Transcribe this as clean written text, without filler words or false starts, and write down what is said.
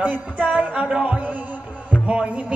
ติดใจอร่อย หอย